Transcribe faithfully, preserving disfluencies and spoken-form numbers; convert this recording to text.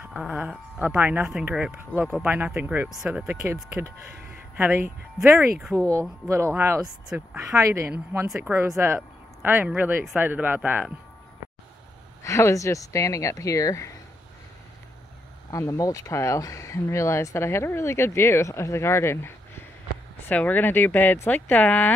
uh, a buy nothing group, local buy nothing group, so that the kids could have a very cool little house to hide in once it grows up. I am really excited about that. I was just standing up here on the mulch pile and realized that I had a really good view of the garden. So we're gonna do beds like that.